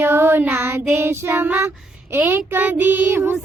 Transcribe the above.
ના દેશમાં એક દી હું.